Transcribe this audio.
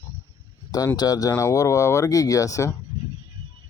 ત્રણ ચાર જણા ઓરવા વર્ગી ગયા છે.